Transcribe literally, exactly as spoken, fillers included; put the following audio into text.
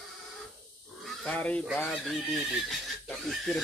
Cari babi bibit, tapi.